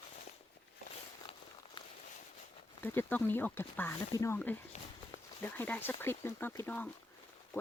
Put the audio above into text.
เดี๋ยวจะต้องหนีออกจากป่าแล้วพี่น้องเอ้ย เดี๋ยวให้ได้สักคลิปหนึ่งต้องพี่น้อง